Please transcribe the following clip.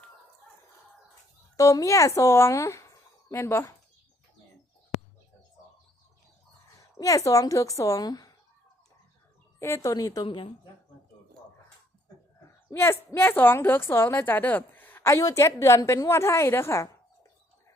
ตัวเมียสองแม่นบ่ เมียสองเถิกสอง เอ๊ะตัวนี้ตัวหยัง เมียสองเถิกสองนะจ๊ะเด้ออายุ7 เดือนเป็นงัวไทยเด้อค่ะ